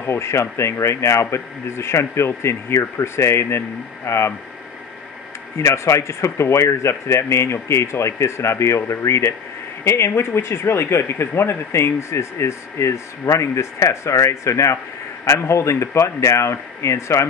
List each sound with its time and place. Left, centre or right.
0.0 s speech: left
5.6 s speech: left